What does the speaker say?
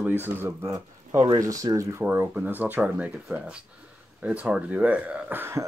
Releases of the Hellraiser series before I open this. I'll try to make it fast. It's hard to do.